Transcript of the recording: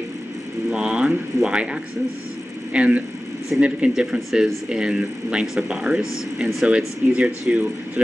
long y-axis and significant differences in lengths of bars, and so it's easier to sort